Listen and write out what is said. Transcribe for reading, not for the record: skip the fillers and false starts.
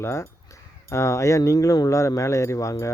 ஐயா நீங்களும் உள்ளார மேலே ஏறி வாங்க.